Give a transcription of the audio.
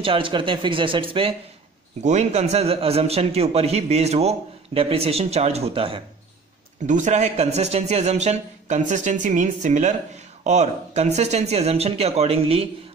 Charge करते हैं fixed assets पे, going concern assumption के ऊपर ही बेस्ड वो डेप्रिसिएशन चार्ज होता है। दूसरा है consistency assumption. Consistency means similar, और कंसिस्टेंसी अजम्पशन के अकॉर्डिंगली।